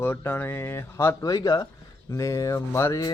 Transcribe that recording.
અટાણે 7 વાગ્યા ને મારે.